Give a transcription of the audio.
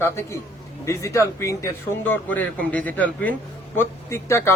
সাথে কি ডিজিটাল প্রিন্টের সুন্দর করে এরকম ডিজিটাল প্রিন্ট প্রত্যেকটা।